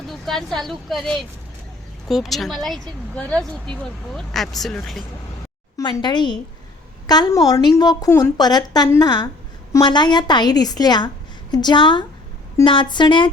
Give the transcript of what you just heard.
दुकान चालू करेन. आणि खूप छान. मला ह्याची गरज होती भरपूर. ॲब्सोल्युटली. मंडळी, काल मॉर्निंग वॉकहून परतताना मला या ताई दिसल्या, ज्या नाचण्या.